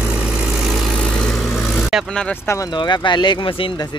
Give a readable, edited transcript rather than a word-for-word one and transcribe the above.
अपना रास्ता बंद हो गया, पहले एक मशीन धसी।